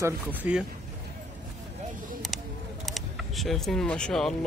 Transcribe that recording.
سلكوا فيه. شايفين ما شاء الله.